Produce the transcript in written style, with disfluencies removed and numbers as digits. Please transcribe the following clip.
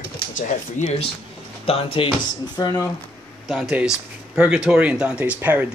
which I had for years, Dante's Inferno, Dante's Purgatory, and Dante's Paradiso.